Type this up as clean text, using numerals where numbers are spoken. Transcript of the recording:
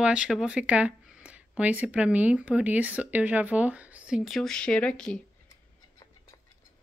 Eu acho que eu vou ficar com esse pra mim, por isso eu já vou sentir o cheiro aqui.